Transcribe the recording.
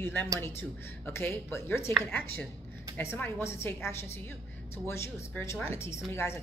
You lend money to, okay? But you're taking action. And somebody wants to take action to you, towards you. Spirituality. Some of you guys are